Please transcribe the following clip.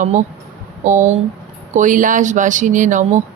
নমঃ। ওং কৈলাসবাসিনে নমঃ।